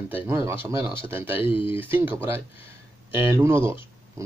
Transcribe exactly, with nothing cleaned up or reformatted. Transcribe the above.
Y nueve más o menos, setenta y cinco por ahí. El uno dos.